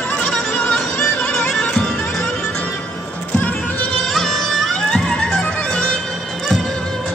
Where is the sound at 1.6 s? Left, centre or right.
Centre.